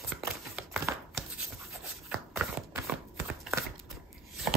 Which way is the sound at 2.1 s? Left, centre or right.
Centre.